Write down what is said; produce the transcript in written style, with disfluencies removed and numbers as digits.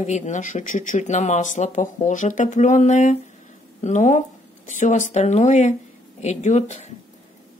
Видно, что чуть-чуть на масло похоже топленое, но все остальное идет.